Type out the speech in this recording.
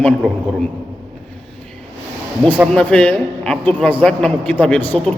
গ্রহণ করুন। মুসান্নাফে আব্দুর রাজ্জাক নামক কিতাবের চতুর্থ।